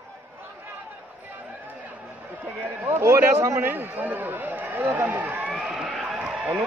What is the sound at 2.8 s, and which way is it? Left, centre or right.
A man's voice, right.